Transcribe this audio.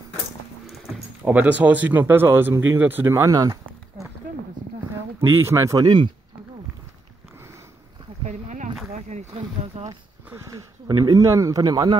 Aber das Haus sieht noch besser aus im Gegensatz zu dem anderen. Das stimmt, das sieht noch sehr robust. Nee, ich meine von innen. Ach so. Was bei dem anderen, da war ich ja nicht drin, da saß richtig zu. Von dem anderen.